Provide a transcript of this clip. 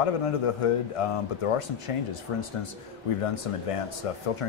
Lot of it under the hood, but there are some changes. For instance, we've done some advanced filtering.